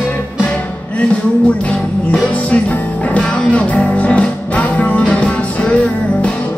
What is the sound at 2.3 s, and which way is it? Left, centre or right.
Music, left.